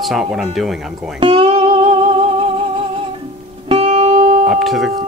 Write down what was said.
It's not what I'm doing. I'm going up to the